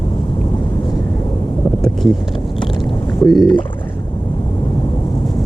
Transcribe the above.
Отакий. Ой.